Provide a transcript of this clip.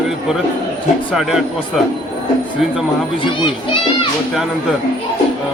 परत ठीक 8:30 वाजता श्रींचा महाभिषेक होईल व त्यानंतर.